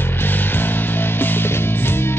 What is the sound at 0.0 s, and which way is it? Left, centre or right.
Music, left.